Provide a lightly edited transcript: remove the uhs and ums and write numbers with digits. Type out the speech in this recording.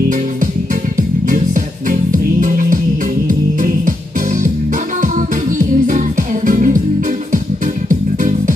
You set me free. Of all the years I ever knew.